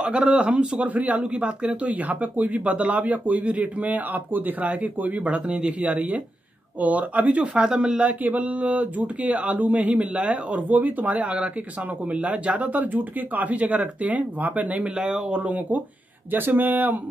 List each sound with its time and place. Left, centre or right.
0.0 s speech: right
1.9 s speech: right
7.5 s speech: right
8.0 s speech: right
10.7 s speech: right
15.1 s speech: right
16.3 s speech: right